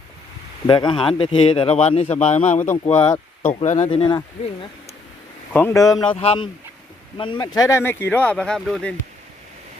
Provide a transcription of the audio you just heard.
แบกอาหารไปเทแต่ละวันนี่สบายมากไม่ต้องกลัวตกแล้วนะทีนี้นะ วิ่งนะ ของเดิมเราทำมันใช้ได้ไม่กี่รอบอะครับ ดูดิ